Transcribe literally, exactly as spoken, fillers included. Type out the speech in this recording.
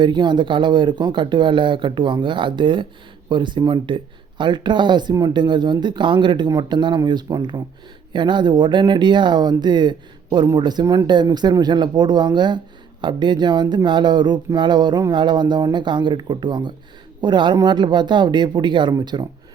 வரைக்கும் அந்த கலவை இருக்கும், கட்டு வேலை கட்டுவாங்க. அது ஒரு சிமெண்ட்டு. அல்ட்ரா சிமெண்ட்டுங்கிறது வந்து காங்கிரீட்டுக்கு மட்டும்தான் நம்ம யூஸ் பண்ணுறோம். ஏன்னா அது உடனடியாக வந்து ஒரு மூட்டை சிமெண்ட்டை மிக்சர் மிஷினில் போடுவாங்க. அப்படியே ஜ வந்து மேலே ரூப் மேலே வரும். மேலே வந்தவுடனே காங்கிரீட் கொட்டுவாங்க. ஒரு அரை மணி நேரத்தில் பார்த்தா அப்படியே பிடிக்க ஆரம்பிச்சிடும்.